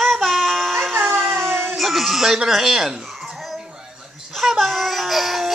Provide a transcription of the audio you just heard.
Bye-bye. Look at she's waving her hand. Bye-bye.